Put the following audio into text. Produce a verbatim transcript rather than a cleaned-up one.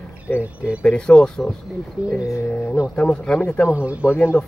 este, perezosos. Eh, no, estamos, realmente estamos volviendo.